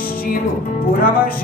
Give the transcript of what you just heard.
Destino, pura magia.